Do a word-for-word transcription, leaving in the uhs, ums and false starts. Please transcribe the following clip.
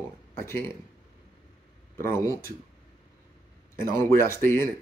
I can, but I don't want to. And the only way I stay in it